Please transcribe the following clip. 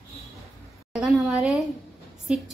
बैगन हमारे सिक।